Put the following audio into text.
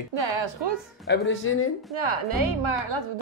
Nee, ja, is goed. Heb je er zin in? Ja, nee, maar laten we